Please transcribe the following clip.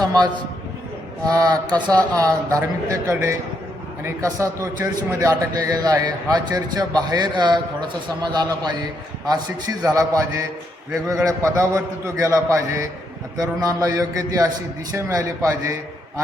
समाज कसा धार्मिकतेकडे आणि कसा तो चर्चमध्ये अटकला गेलेला आहे. हा चर्चच्या बाहेर थोडासा समाज आला पाहिजे, हा शिक्षित झाला पाहिजे, वेगवेगळ्या पदावरती तो गेला पाहिजे, तरुणांना योग्य ती अशी दिशा मिळाली पाहिजे.